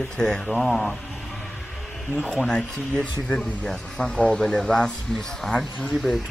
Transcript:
تهران این خنکی یه چیز دیگه است، اصلا قابل وصف نیست. هر جوری بهتون.